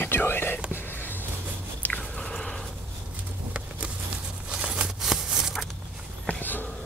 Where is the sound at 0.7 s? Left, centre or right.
Left.